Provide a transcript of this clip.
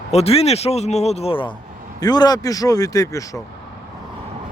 От він ішов з мого двора. Юра пішов, і ти пішов.